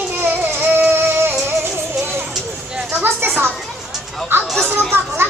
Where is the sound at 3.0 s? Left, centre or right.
Right.